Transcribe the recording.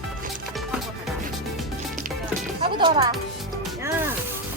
Habu dora.